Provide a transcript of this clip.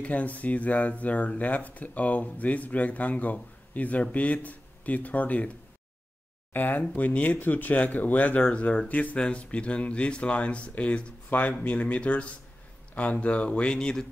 You can see that the left of this rectangle is a bit distorted. And we need to check whether the distance between these lines is 5 millimeters, and we need